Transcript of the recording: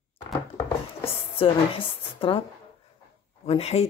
غنحس التراب وغنحيد.